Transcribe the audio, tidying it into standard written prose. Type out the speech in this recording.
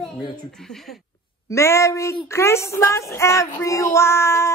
Merry Christmas, everyone!